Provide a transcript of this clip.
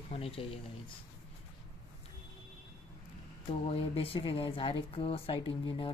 होने चाहिए गाइस। तो ये बेसिक है गाइस, हर एक साइट इंजीनियर।